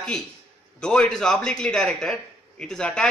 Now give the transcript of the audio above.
Though it is obliquely directed, it is attached.